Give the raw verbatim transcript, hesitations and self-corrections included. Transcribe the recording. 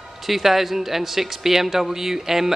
two thousand six B M W M.